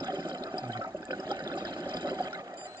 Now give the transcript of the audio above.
(no speech)